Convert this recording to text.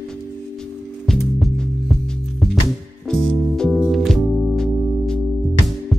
(no speech)